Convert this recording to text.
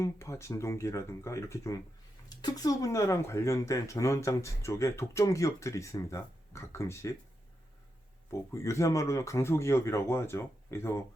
초음파 진동기라든가 이렇게 좀 특수 분야랑 관련된 전원장치 쪽에 독점 기업들이 있습니다. 가끔씩 뭐 요새 말로는 강소기업이라고 하죠. 그래서